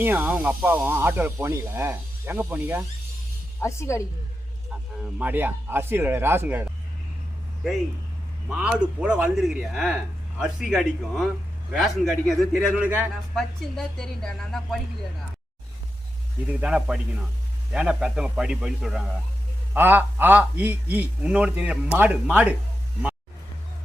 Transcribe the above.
நீயும் உங்க அப்பாவும் ஆட்டோவில் போனீங்களே, எங்கே போனீங்க? அரிசி கடைக்கு. மாடியா, அரிசி இல்லை, ரேஷன் கடை. டேய், மாடு போல வளர்ந்துருக்கிறியா? அரிசி கடிக்கும் ரேஷன் கடிக்கும் எதுவும் தெரியாது உனக்கு? நான் படிச்சிருந்தா தெரியும்டா, நான் தான் படிக்கலையாடா. இதுக்கு தானே படிக்கணும். ஏன்டா பெத்தவங்க படி படின்னு சொல்கிறாங்க? ஆ ஆ இ ஈ உன்னோட தெரியல. மாடு மாடு.